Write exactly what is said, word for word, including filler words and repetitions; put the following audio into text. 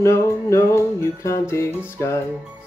No, no, you can't disguise.